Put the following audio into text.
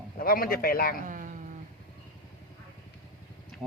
แต่ว่ามันจะไปล่าง อืม